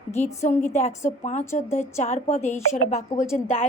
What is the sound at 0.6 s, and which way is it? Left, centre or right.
A woman's voice, left.